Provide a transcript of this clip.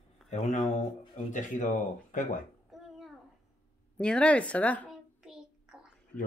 Es un tejido. Qué guay. Не нравится, да?